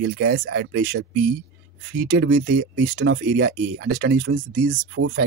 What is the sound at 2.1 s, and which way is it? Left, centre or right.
Speech, right.